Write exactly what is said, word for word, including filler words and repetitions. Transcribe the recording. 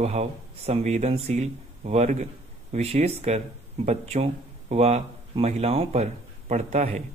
प्रभाव संवेदनशील वर्ग, विशेषकर बच्चों व महिलाओं पर पड़ता है।